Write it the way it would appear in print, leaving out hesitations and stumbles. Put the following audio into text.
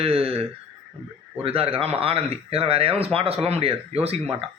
ஒரு இதாக இருக்கு. ஆமாம், ஆனந்தி. ஏன்னா வேறு யாரும் ஸ்மார்ட்டாக சொல்ல முடியாது, யோசிக்க மாட்டான்.